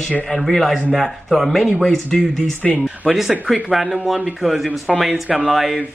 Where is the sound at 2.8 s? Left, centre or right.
Centre.